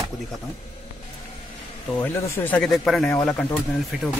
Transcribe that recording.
आपको दिखाता हूँ। तो हेलो दोस्तों, जैसा कि देख पा रहे हैं नया वाला control panel fit हो गया।